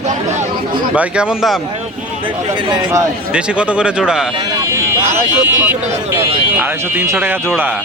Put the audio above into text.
ভাই কেমন দাম? দেশি কত করে জোড়া? 250-300 টাকা জোড়া।